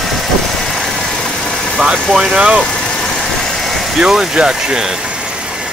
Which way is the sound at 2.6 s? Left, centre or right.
Centre.